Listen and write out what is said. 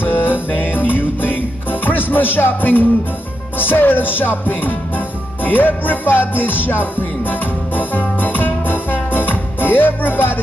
Than you think. Christmas shopping, sales shopping, everybody's shopping. Everybody.